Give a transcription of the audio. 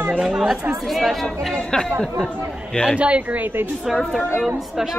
That's because they're special. Yeah. And I agree, they deserve their own special.